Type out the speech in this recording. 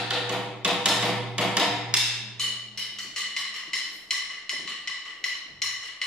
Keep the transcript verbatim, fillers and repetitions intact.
(no speech)